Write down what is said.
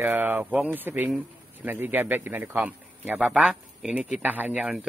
wongsiping93@gmail.com. Nggak apa-apa, ini kita hanya untuk